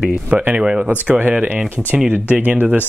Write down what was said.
But anyway, let's go ahead and continue to dig into this